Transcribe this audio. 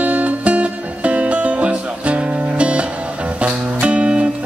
Well, that sounds good.